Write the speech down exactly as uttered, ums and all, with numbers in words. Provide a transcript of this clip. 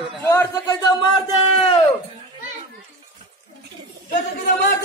जोर से कह दो मार दे, जोर से कह दो मार।